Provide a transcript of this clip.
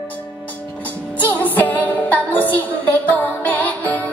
人生楽しんでごめん。